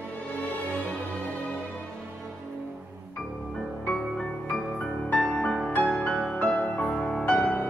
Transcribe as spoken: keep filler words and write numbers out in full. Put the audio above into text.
(no speech)